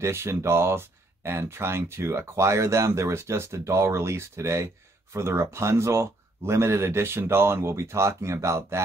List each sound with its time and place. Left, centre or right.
0.0 s speech: right